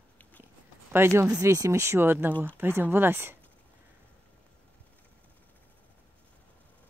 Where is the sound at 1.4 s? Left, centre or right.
Right.